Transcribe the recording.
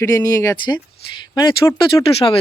ছিঁড়ে নিয়ে গেছে, মানে ছোট্ট ছোট্ট সবে।